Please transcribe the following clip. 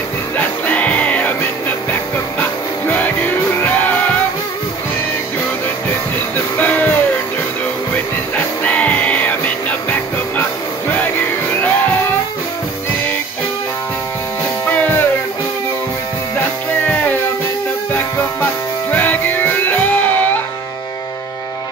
I slam in the back of my Dragula. Dig through the ditches and burn through the witches. I slam in the back of my Dragula. Dig through the ditches and burn through the witches. I slam in the back of my Dragula.